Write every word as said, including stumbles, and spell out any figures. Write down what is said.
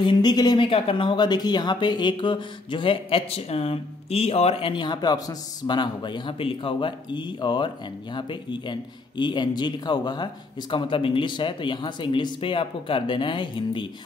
हिंदी के लिए हमें क्या करना होगा, देखिए यहाँ पे एक जो है एच ई और एन यहाँ पे ऑप्शंस बना होगा, यहाँ पे लिखा होगा ई और एन, यहाँ पे E N E N G लिखा होगा, इसका मतलब इंग्लिश है। तो यहाँ से इंग्लिश पे आपको क्या देना है, हिंदी।